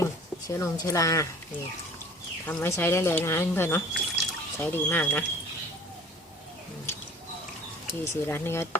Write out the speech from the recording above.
เชื้อลงเชื้อรานี่ ทำไว้ใช้ได้เลยนะเพื่อนๆเนาะ ใช้ดีมากนะ พี่ศรีรัตน์นี่ก็